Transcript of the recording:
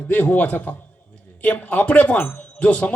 દેહ હોવા છતાં. એમ આપણે પણ જો.